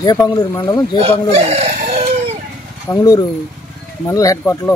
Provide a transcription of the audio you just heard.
జయపంగులూరు మండలం పంగులూరు మండల హెడ్ క్వార్టర్లో.